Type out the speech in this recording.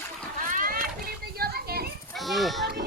โอ้